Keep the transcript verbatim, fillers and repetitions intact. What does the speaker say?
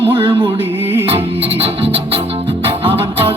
മുൾമുടി അവൻ.